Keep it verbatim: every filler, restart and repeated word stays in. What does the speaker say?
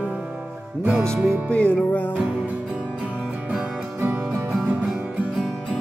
Notice me being around.